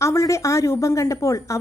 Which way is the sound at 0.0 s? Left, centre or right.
Left.